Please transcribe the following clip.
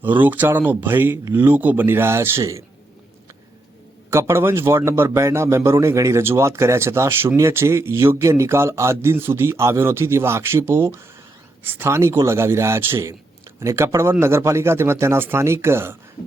રોગચાળાનો ભય લોકો બની રહ્યા છે. કપડવંજ વોર્ડ નંબર 2ના મેમ્બરોને ઘણી રજૂઆત કર્યા છતાં શૂન્ય છે. યોગ્ય નિકાલ આજ દિન સુધી આવ્યો નથી તેવા આક્ષેપો સ્થાનિકો લગાવી રહ્યા છે અને કપડવંજ નગરપાલિકા તેમજ તેના સ્થાનિક